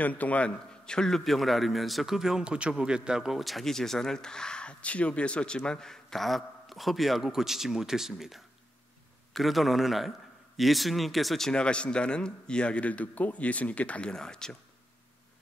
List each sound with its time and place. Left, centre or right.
0.0 s a man's voice: left; by 3.4 s centre
3.4 s a man's voice: centre
11.5 s a man's voice: left
14.1 s speech: centre